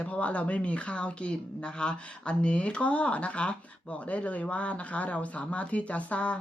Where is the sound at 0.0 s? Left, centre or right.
Left.